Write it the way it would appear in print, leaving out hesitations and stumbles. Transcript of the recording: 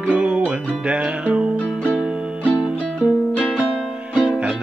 Going down. And